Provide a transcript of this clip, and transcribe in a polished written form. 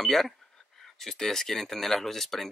Cambiar. Si ustedes quieren tener las luces prendidas.